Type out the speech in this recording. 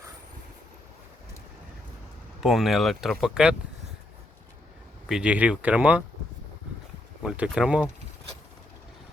Повний електропакет, підігрів керма, мультикермо.